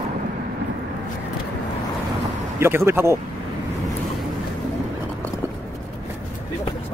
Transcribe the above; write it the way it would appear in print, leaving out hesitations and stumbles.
이렇게 흙을 파고.